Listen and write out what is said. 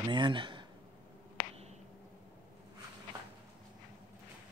Man.